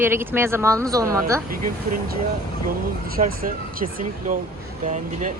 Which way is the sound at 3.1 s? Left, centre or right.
Right.